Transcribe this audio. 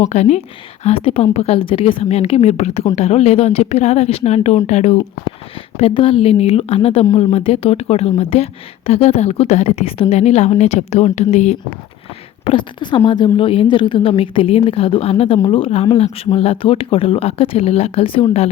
కానీ ఆస్తి పంపకాలు జరిగే సమయానికి మీరు బ్రతుకుంటారో లేదో అని చెప్పి రాధాకృష్ణ అంటూ ఉంటాడు. పెద్దవాళ్ళు లేని ఇల్లు అన్నదమ్ముల మధ్య, తోటికోడల మధ్య తగాదాలకు దారితీస్తుంది అని లావణ్య చెప్తూ ఉంటుంది. ప్రస్తుత సమాజంలో ఏం జరుగుతుందో మీకు తెలియంది కాదు. అన్నదమ్ములు రామలక్ష్మణుల, తోటి కోడలు, అక్క చెల్లెళ్ళ కలిసి ఉండాలి.